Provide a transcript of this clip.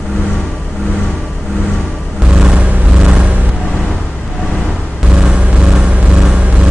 (no speech)